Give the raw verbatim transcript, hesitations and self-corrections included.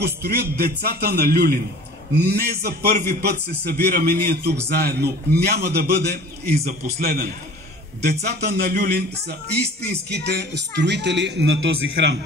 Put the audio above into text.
Строят децата на Люлин. Не за първи път се събираме ние тук заедно, няма да бъде и за последен. Децата на Люлин са истинските строители на този храм.